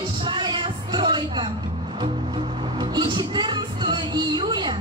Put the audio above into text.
Большая стройка. И 14 июля.